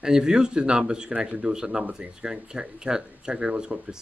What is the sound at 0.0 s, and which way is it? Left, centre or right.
Speech, centre.